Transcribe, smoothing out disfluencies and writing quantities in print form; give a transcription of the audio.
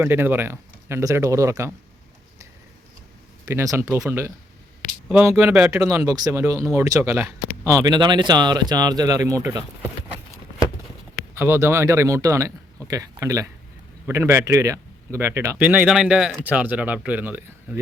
വണ്ടി തന്നെ പറയാം. രണ്ട് സൈഡ് ഡോർ തുറക്കാം. പിന്നെ സൺപ്രൂഫ് ഉണ്ട്. അപ്പോൾ നമുക്ക് പിന്നെ ബാറ്ററി ഒന്ന് അൺബോക്സ് ചെയ്യാം, ഒന്ന് ഓടിച്ച് നോക്കാം അല്ലേ. പിന്നെ ഇതാണ് അതിന്റെ ചാർജ് അല്ല, റിമോട്ട് കേട്ടോ. അപ്പോൾ അത് അതിന്റെ റിമോട്ട് ആണ്. ഓക്കെ, കണ്ടില്ലേ? ഇവിടെ ബാറ്ററി വരിക, നമുക്ക് ബാറ്ററി ഇടാം. പിന്നെ ഇതാണ് അതിന്റെ ചാർജർ അഡാപ്റ്റർ വരുന്നത്. ഇത്.